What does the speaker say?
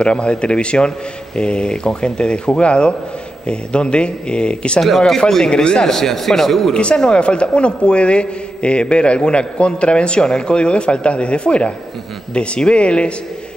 Programas de televisión con gente del juzgado, donde quizás no haga falta ingresar. Sí, bueno, seguro. Quizás no haga falta. Uno puede ver alguna contravención al código de faltas desde fuera, decibeles,